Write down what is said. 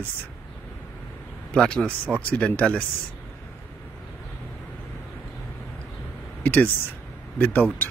Platanus occidentalis. It is without